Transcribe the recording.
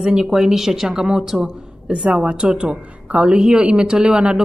Zenye kuainisha changamoto za watoto. Kauli hiyo imetolewa na